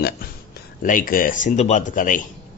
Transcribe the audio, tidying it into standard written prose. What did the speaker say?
Like Sinbad கதை.